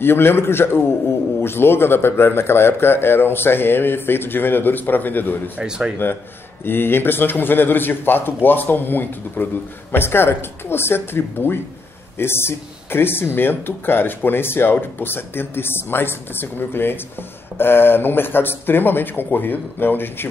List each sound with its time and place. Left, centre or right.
0.0 s a man's voice: left
5.6 s speech: centre
6.6 s a man's voice: left